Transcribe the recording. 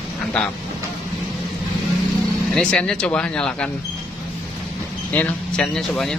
Mantap. Ini sennya coba nyalakan. Ini sennya coba.